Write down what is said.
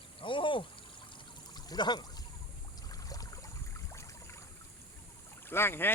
โอ้ พี่น้อง ล่างแห